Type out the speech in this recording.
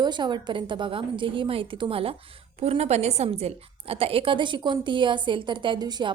शेवटपर्यंत बघा, म्हणजे ही माहिती तुम्हाला पूर्णपणे समजेल. आता एकादशी कोणतीही असेल तर त्या दिवशी.